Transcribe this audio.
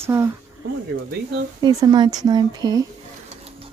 Well, I'm wondering what these are. These are 99p.